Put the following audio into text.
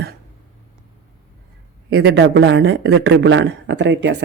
ഇത് ഡബിളാണ്, ഇത് ട്രിപ്പിളാണ്, അത്ര വ്യത്യാസം.